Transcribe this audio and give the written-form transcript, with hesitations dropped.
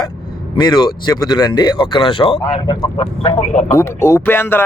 మీరు చెప్పుదురండి. ఒక్క నిమిషం. ఉపేంద్ర.